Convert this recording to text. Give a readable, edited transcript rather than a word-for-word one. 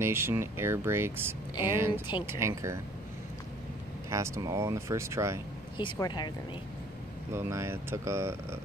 Nation, Airbrakes, and Tanker. Passed them all on the first try. He scored higher than me. Little Naya took a